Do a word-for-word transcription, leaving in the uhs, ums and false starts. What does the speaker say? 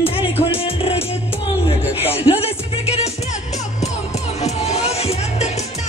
Dale con el reggaetón. Lo de siempre quieren plata, pom, pom, pom, plata, ta, ta.